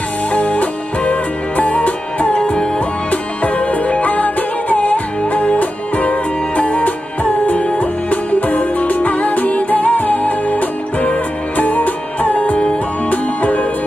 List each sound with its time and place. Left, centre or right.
0.3 s music: left